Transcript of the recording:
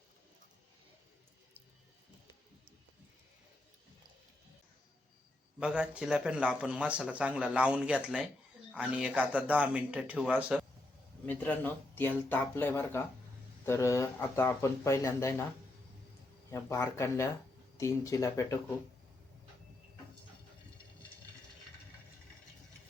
बघा, चिलाप्यांना आपण मसाला चांगला लावून घेतलाय आणि एक आता 10 मिनटं ठेवू असं. मित्रांनो, तेल तापलंय बरं का. तर आता आपण पहिल्यांदा आहे ना या बारकांल्या 3 चिलाप्या टाकू.